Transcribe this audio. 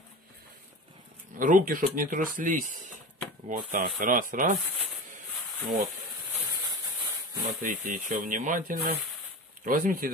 Руки, чтоб не тряслись. Вот так. Раз, раз. Вот. Смотрите еще внимательно. Возьмите.